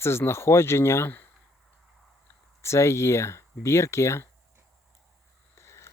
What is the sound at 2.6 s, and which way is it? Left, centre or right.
Speech, left.